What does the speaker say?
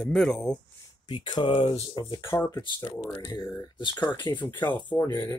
The middle because of the carpets that were in here. This car came from California and it